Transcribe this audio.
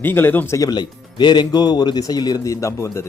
நீங்கள் எதுவும் செய்யவில்லை. வேறெங்கோ ஒரு திசையில் இருந்து இந்த அம்பு வந்தது.